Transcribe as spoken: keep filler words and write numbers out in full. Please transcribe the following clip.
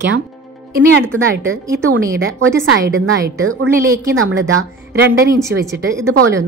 ഇനി അടുത്തതായിട്ട് ഈ തുണിയുടെ ഒരു സൈഡിൽ നിന്നായിട്ട് ഉള്ളിലേക്ക് നമ്മളിതാ രണ്ടര ഇഞ്ച് വെച്ചിട്ട് ഇതുപോലെ ഒന്ന്